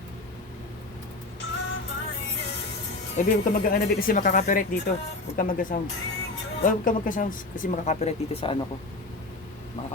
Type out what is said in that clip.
Eh, huwag ka mag-ano, kasi makaka-copyright dito. Huwag ka mag-sounds. Huwag ka magka-sounds kasi makaka-copyright dito sa ano ko.